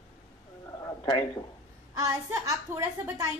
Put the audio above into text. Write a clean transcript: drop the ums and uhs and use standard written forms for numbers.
Thank you. Sir, आप थोड़ा सा बताएंगे।